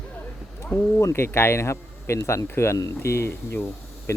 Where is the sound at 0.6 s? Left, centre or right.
Left.